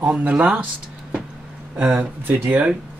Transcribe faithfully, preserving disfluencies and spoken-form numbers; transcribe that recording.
On the last uh, video.